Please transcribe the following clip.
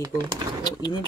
이거 2년.